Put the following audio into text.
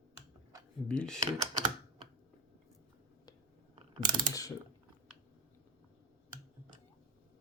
Більші. Більше.